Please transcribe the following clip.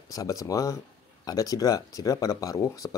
Sahabat semua, ada cedera pada paruh.